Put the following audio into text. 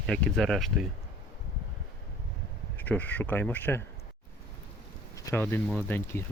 Як і за рештою. Що ж, шукаємо ще. Ще один молоденький.